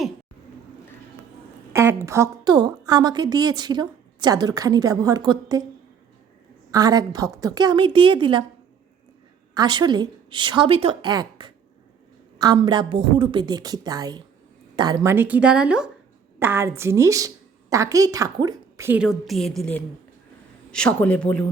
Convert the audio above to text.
এক ভক্ত আমাকে দিয়েছিল চাদরখানি ব্যবহার করতে, আর এক ভক্তকে আমি দিয়ে দিলাম। আসলে সবই তো এক, আমরা বহুরূপে দেখি তাই। তার মানে কি দাঁড়ালো? তার জিনিস তাকেই ঠাকুর ফেরত দিয়ে দিলেন। সকলে বলুন।